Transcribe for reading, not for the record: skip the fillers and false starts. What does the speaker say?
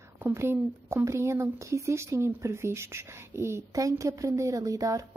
Compreendam que existem imprevistos e têm que aprender a lidar.